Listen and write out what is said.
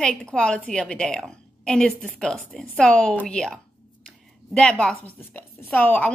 Take the quality of it down. And it's disgusting. So, yeah. That box was disgusting. So, I